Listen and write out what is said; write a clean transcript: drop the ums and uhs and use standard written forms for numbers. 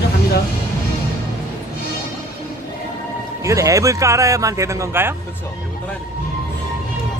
갑니다. 이건 앱을 깔아야만 되는 건가요? 그렇죠. 앱을 깔아야 됩니다.